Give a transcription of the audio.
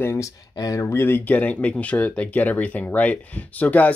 Things and really making sure that they get everything right. So guys,